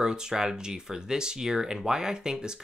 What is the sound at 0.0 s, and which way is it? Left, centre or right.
Speech, centre.